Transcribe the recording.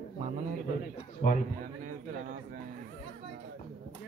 Sorry.